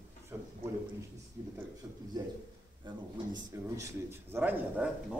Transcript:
Все-таки более приличный стиль это все-таки взять, ну, вынести, вычислить заранее, да, но.